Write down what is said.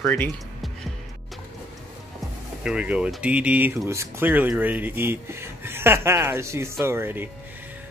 Pretty. Here we go with Dee Dee, who is clearly ready to eat. She's so ready.